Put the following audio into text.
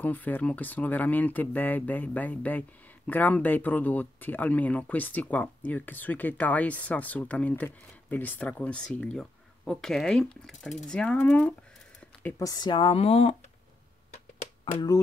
Confermo che sono veramente bei, bei, bei, bei, gran bei prodotti, almeno questi qua. Io sui Kate assolutamente ve li straconsiglio. Ok, catalizziamo e passiamo all'ultimo.